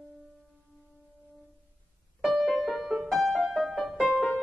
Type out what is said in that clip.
(no speech)